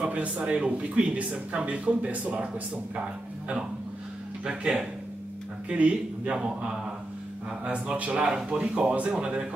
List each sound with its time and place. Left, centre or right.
0.0 s speech: right
5.7 s speech: right